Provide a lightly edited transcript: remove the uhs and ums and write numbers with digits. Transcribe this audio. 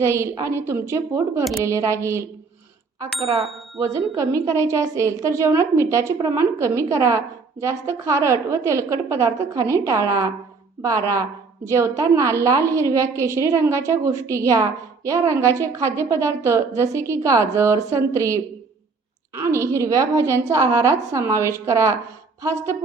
जाईल आणि तुमचे पोट भरलेले राहील. 11. वजन कमी करायचे असेल तर जेवणात मिठाचे प्रमाण कमी करा. जास्त खारट व तेलकट पदार्थ खाणे टाळा. 12. जेवताना लाल, हिरव्या, केशरी रंगाच्या गोष्टी घ्या. या रंगाचे खाद्यपदार्थ जसे की गाजर, संत्री आणि हिरव्या भाज्यांचा आहारात समावेश करा. फास्ट.